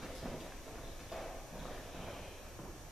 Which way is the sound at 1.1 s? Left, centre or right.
Centre.